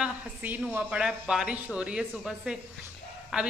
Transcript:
हसीन हुआ पड़ा है, बारिश हो रही है सुबह से। अभी।